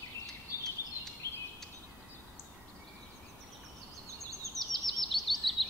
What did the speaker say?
(no speech)